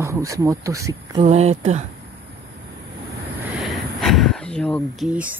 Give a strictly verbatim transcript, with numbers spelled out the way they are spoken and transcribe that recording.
Carros, motocicleta, joguista.